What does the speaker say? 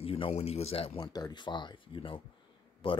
You know, when he was at 135, you know. But